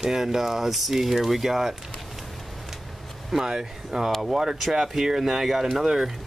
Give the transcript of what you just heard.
And let's see here, we got my water trap here, and then I got another